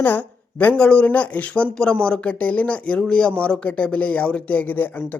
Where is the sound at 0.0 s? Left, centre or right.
Left.